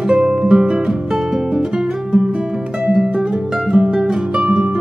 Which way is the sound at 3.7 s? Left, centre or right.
Centre.